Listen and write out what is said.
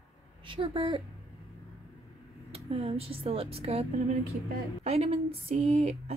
Sherbet. It's just a lip scrub, and I'm gonna keep it. Vitamin C.